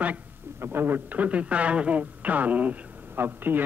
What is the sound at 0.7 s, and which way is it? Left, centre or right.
A man's voice, right.